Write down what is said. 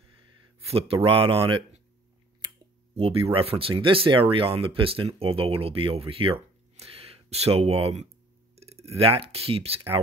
Flip the rod on it. We'll be referencing this area on the piston, although it'll be over here. So that keeps our